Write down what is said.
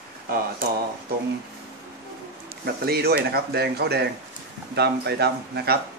ต่อตรง แบตเตอรี่ด้วยนะครับ แดงเข้าแดง ดำไปดำนะครับ